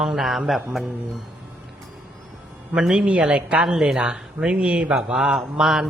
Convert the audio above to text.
ห้องน้ำแบบมันไม่มีอะไรกั้นเลยนะ ไม่มีแบบว่าม่าน